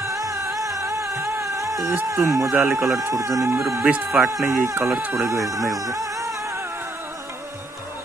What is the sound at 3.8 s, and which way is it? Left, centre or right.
Speech, centre.